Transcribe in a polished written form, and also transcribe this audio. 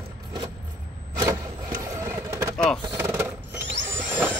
Off.